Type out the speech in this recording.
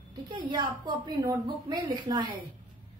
ठीक है, ये आपको अपनी नोटबुक में लिखना है।